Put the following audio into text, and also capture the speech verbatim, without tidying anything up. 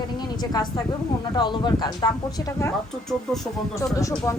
এ নিচে কাজ থাকবে এবং ওড়নাটা অল ওভার কাজ। দাম পড়ছে এটা ভাইয়া? মাত্র চোদ্দশো পঞ্চাশ। চোদ্দশো।